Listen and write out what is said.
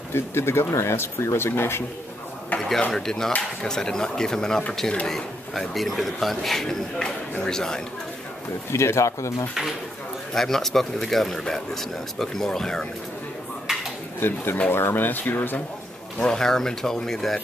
Did the governor ask for your resignation? The governor did not, because I did not give him an opportunity. I beat him to the punch and resigned. You did talk with him, though? I have not spoken to the governor about this, no. I spoke to Morrill Harriman. Did Morrill Harriman ask you to resign? Morrill Harriman told me that